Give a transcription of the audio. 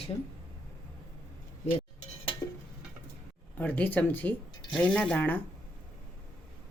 અડધી ચમચી રાઈના દાણા.